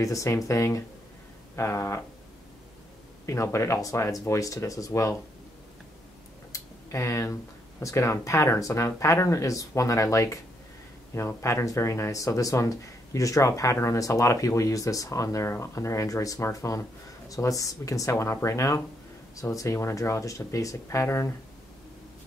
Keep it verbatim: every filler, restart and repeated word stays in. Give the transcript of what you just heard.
The same thing, uh, you know, but it also adds voice to this as well. And let's get on pattern. So now pattern is one that I like. You know, pattern's very nice. So this one, you just draw a pattern on this. A lot of people use this on their on their Android smartphone. So let's we can set one up right now. So let's say you want to draw just a basic pattern.